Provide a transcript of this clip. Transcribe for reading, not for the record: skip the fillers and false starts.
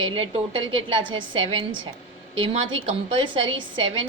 એટલે ટોટલ કેટલા છે? સેવન છે. એમાંથી કમ્પલસરી સેવન.